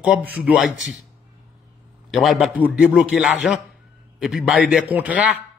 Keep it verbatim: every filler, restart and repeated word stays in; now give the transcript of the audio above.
Kòb sou do Haïti. Y ap pral bat pou yo debloke lajan, epi bay des contrats.